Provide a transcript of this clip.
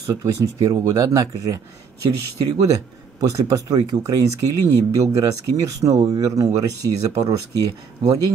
1681 года. Однако же, через 4 года после постройки украинской линии Белградский мир снова вернул России запорожские владения.